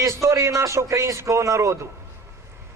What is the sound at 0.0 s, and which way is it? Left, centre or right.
A man's voice, right.